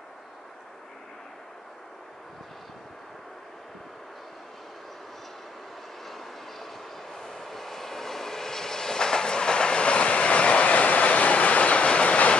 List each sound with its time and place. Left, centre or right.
6.0 s train: centre; by 12.4 s left